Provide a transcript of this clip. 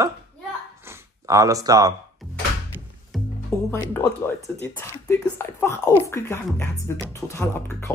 Ja. Alles klar. Oh mein Gott, Leute, die Taktik ist einfach aufgegangen. Er hat es mir total abgekauft.